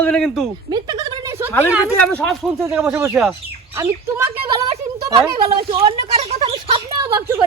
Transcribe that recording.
বলবি না কিন্তু। মিথ্যা কথা বলি না, সত্যি। শালির বিটি, আমি সব শুনছি এই জায়গায় বসে বসে। আমি তোমাকে ভালোবাসি, আমি তোমাকেই ভালোবাসি, অন্য কারোর কথা আমি স্বপ্নেও ভাবতে পারি।